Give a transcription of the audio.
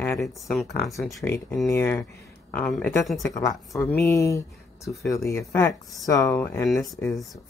Added some concentrate in there. It doesn't take a lot for me to feel the effects. So, and this is